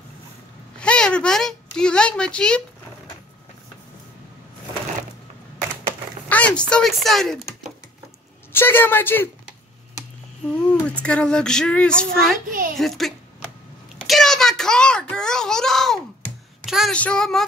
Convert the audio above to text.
Hey everybody, do you like my Jeep? I am so excited. Check out my Jeep. Ooh, it's got a luxurious front and it's big. Get off my car, girl. Hold on. I'm trying to show up my